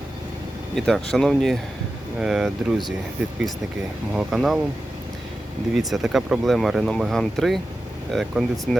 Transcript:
І так, шановні друзі, підписники мого каналу, дивіться, така проблема Renault Megane 3, кондиціонер.